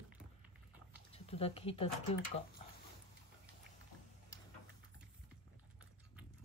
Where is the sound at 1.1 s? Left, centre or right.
Centre.